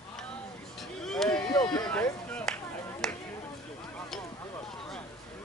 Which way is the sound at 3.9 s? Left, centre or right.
Centre.